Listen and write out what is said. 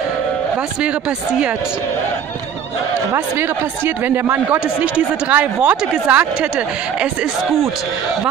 Was wäre passiert? Was wäre passiert, wenn der Mann Gottes nicht diese drei Worte gesagt hätte? Es ist gut.